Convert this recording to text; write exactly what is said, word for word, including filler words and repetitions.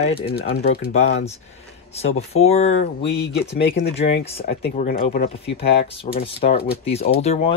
And Unbroken Bonds. So before we get to making the drinks, I think we're gonna open up a few packs. We're gonna start with these older ones.